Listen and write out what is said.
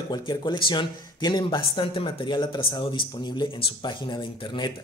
Cualquier colección, tienen bastante material atrasado disponible en su página de internet.